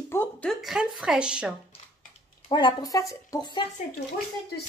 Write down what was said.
Pot de crème fraîche. Voilà, pour faire cette recette.